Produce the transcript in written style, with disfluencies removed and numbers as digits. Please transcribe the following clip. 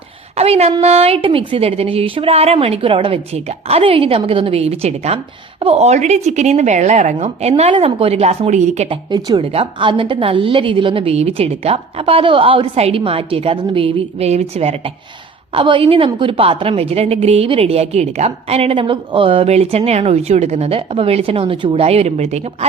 അപ്പോൾ ഈ നന്നായിട്ട് മിക്സ് ചെയ്തെടുത്തതിന് ശേഷം ഒരു അരമണിക്കൂർ അവിടെ വെച്ചേക്കുക. അത് കഴിഞ്ഞിട്ട് നമുക്കിതൊന്ന് വേവിച്ചെടുക്കാം. അപ്പോൾ ഓൾറെഡി ചിക്കനിൽ നിന്ന് വെള്ളം ഇറങ്ങും, എന്നാലും നമുക്ക് ഒരു ഗ്ലാസും കൂടി ഇരിക്കട്ടെ, വെച്ചു കൊടുക്കാം. എന്നിട്ട് നല്ല രീതിയിലൊന്ന് വേവിച്ചെടുക്കാം. അപ്പോൾ അത് ആ ഒരു സൈഡിൽ മാറ്റിയേക്കാം, അതൊന്ന് വേവിച്ച് വരട്ടെ. അപ്പോൾ ഇനി നമുക്കൊരു പാത്രം വെച്ചിട്ട് അതിന്റെ ഗ്രേവി റെഡിയാക്കി എടുക്കാം. അതിനായിട്ട് നമ്മൾ വെളിച്ചെണ്ണയാണ് ഒഴിച്ചു കൊടുക്കുന്നത്. അപ്പോൾ വെളിച്ചെണ്ണ ഒന്ന് ചൂടായി വരുമ്പോഴത്തേക്കും